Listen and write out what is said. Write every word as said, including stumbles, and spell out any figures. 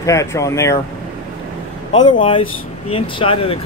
Patch on there. Otherwise, the inside of the